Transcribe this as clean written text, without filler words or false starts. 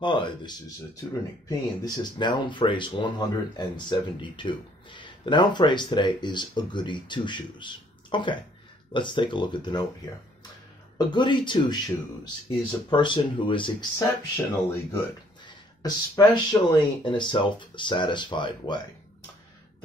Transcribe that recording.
Hi, this is Tutor Nick P, and this is noun phrase 172. The noun phrase today is a goody two-shoes. Okay, let's take a look at the note here. A goody two-shoes is a person who is exceptionally good, especially in a self-satisfied way.